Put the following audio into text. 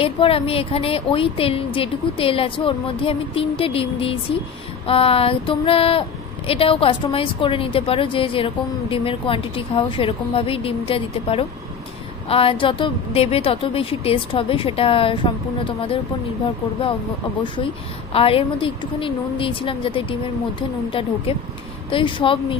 এরপর আমি এখানে ওই তেল, যেটুকু তেল আছে ওর মধ্যে আমি 3টে ডিম দিয়েছি। তোমরা এটাও কাস্টমাইজ করে নিতে পারো, যে যেরকম ডিমের কোয়ান্টিটি খাও সেরকমভাবেই ডিমটা দিতে পারো। যত দেবে তত বেশি টেস্ট হবে, সেটা সম্পূর্ণ তোমাদের উপর নির্ভর করবে অবশ্যই। আর এর মধ্যে একটুখানি নুন দিয়েছিলাম যাতে ডিমের মধ্যে নুনটা ঢোকে। তো এই সব।